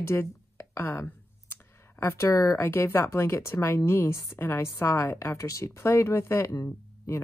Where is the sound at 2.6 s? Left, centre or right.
Left.